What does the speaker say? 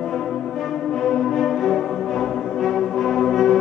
(no speech)